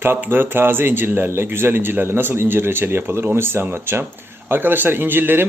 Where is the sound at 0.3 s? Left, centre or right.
Right.